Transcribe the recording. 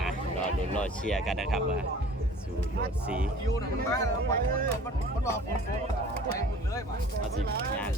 รอลุ้นรอเชียร์กันนะครับว่า สู่โลดสี เอาสิย่าง